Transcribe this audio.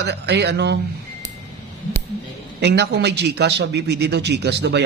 Ay, ano? Ingna kung may GCash, sabi, pwede daw GCash daw.